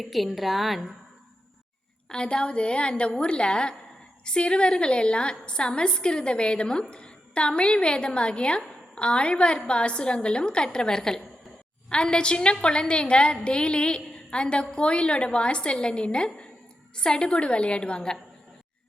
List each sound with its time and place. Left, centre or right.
0.0 s a woman's voice: centre
2.0 s a woman's voice: centre